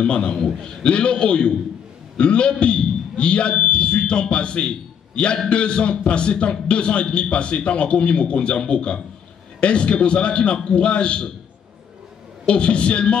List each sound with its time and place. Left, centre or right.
0.0 s a man's voice: left
12.4 s a man's voice: left